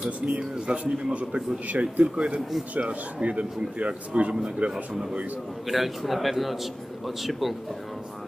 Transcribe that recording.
Zacznijmy może od tego dzisiaj tylko jeden punkt, czy aż jeden punkt, jak spojrzymy na grę waszą na boisku? Graliśmy na pewno o 3 punkty, no, a